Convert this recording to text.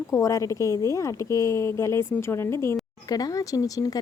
కూర అరటికాయ ఇది. అరటికాయ గెలేసింది చూడండి. దీని ఇక్కడ చిన్న చిన్న.